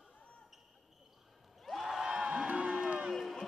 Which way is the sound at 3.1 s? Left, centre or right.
Centre.